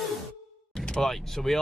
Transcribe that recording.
Alright, so we